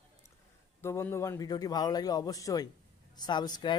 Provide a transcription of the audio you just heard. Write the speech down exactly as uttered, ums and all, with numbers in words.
তো বন্ধুগণ, ভিডিওটি ভালো লাগলে অবশ্যই সাবস্ক্রাইব।